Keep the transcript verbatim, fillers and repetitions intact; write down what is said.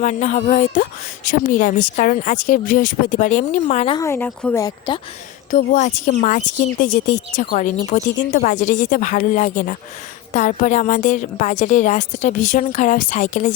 বান্না হবে হয়তো, সব নিরামিষ, কারণ আজকের বৃহস্পতিবার, এমনি মানা হয় না খুব একটা, তবুও আজকে মাছ কিনতে যেতে ইচ্ছা করেনি। প্রতিদিন তো বাজারে যেতে ভালো লাগে না। তারপরে আমাদের বাজারের রাস্তাটা ভীষণ খারাপ, সাইকেলে।